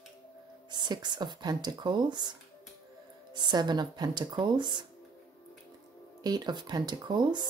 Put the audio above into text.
Six of Pentacles, Seven of Pentacles, Eight of Pentacles.